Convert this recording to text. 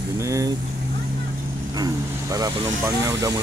Ini para penumpangnya udah mulai.